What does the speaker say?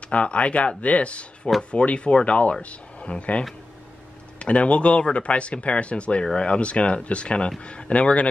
I got this for $44, okay? And then we'll go over the price comparisons later, right? I'm just gonna just kind of, and then we're gonna